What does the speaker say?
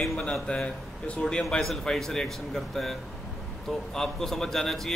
बनाता है, ये सोडियम बाइसल्फाइड से रिएक्शन करता है। तो आपको समझ जाना चाहिए।